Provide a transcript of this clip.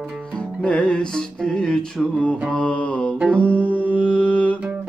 Mesti çuhalı.